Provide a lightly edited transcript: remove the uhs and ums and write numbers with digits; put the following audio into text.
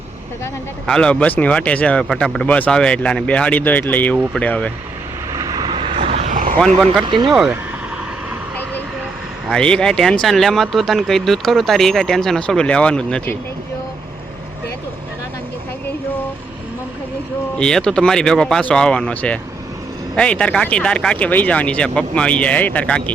હાલો, બસની વાટે છે હવે. ફટાફટ બસ આવે એટલે આને બેહાડી દો, એટલે એ ઉપડે. હવે ફોન બોન કરતી નહીં હવે. હા, એ કાંઈ ટેન્શન લેમાં તું, તને કહી દઉં ખરું, તારી એ કાંઈ ટેન્શન હસોડું લેવાનું જ નથી. એ તો તમારી ભેગો પાછો આવવાનો છે. એ તાર કાકી વહી જવાની છે, પપમાં આવી જાય. એ તાર કાકી.